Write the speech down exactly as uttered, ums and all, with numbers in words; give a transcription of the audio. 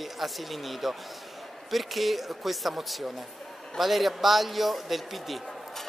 Asili nido. Perché questa mozione? Valeria Baglio del P D.